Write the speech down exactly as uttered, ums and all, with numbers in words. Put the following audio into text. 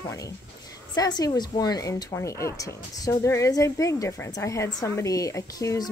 twenty. Sassy was born in twenty eighteen, so there is a big difference. I had somebody accuse